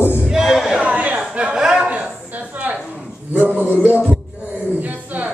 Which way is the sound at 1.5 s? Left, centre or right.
Centre.